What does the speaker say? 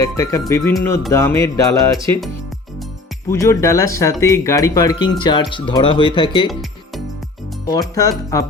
1 টাকা বিভিন্ন দামের ডালা আছে। পুজোর ডালার সাথে গাড়ি পার্কিং চার্জ ধরা হয়ে থাকে, অর্থাৎ।